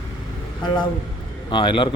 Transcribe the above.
ഹലാവ്. എല്ലാവർക്കും.